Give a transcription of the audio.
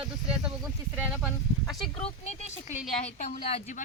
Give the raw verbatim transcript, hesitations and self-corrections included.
दुसऱ्याचं बघून तिसऱ्यानं पण असे ग्रुपने ते शिकलेली आहेत. त्यामुळे अजिबात.